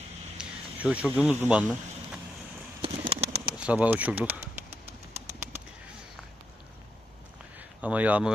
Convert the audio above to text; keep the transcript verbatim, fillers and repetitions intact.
Şu uçurduğumuz dumanlı. Sabah uçurduk. Ama yağmur.